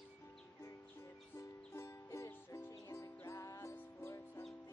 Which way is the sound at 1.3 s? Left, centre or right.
Left.